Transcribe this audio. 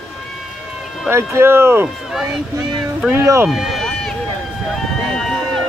Thank you. Thank you. Freedom. Thank you.